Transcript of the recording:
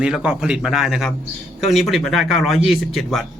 นี้แล้วก็ผลิตมาได้นะครับ เครื่องนี้ผลิตมาได้ 927 วัตต์